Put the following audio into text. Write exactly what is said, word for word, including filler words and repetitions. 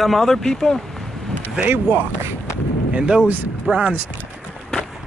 Some other people, they walk. And those bronze.